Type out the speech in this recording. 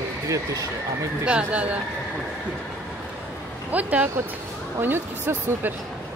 2000, а мы 1000. Да. Вот так вот. У Анютки все супер.